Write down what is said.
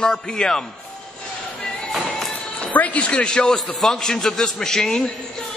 RPM. Frankie's going to show us the functions of this machine.